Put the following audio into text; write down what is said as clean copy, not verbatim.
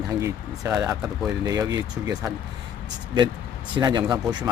당귀 제가 아까도 보여드렸는데 여기 줄기에서 지난 영상 보시면.